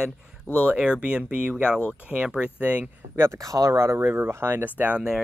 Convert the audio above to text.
A little Airbnb, we got a little camper thing. We got the Colorado River behind us down there.